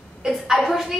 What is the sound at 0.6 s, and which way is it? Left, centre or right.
Speech, centre.